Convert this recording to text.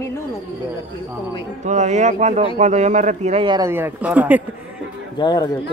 2001 vivo aquí. Todavía cuando yo me retiré ya era directora. Ya era directora.